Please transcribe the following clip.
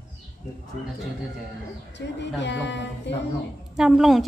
Đam lông.